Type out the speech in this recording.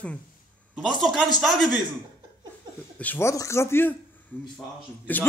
Du warst doch gar nicht da gewesen. Ich war doch gerade hier. Will mich verarschen. Ich